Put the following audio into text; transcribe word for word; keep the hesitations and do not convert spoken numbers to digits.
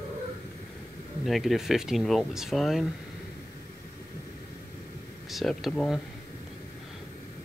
Negative fifteen volt is fine. Acceptable.